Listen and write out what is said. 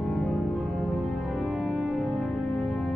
(no speech)